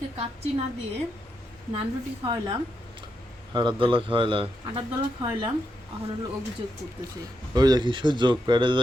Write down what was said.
কাচ্চি না দিয়ে নান রুটি খাওয়াইলাম, আটার দলা খাওয়াইলাম, আটার দলা খাওয়াইলাম, এখন হলো অভিযোগ করতেছে। ওই দেখি সহ্য পেটে।